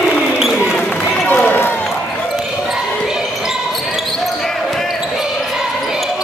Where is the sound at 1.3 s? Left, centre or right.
Left.